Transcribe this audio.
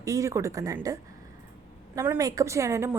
ഈരി കൊടുക്കുന്നുണ്ട്. നമ്മൾ മേക്കപ്പ് ചെയ്യുന്നതിന്.